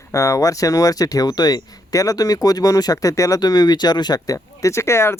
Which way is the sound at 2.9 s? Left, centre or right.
Left.